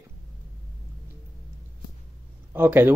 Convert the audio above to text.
Okay, the